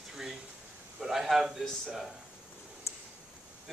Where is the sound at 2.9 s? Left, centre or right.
Left.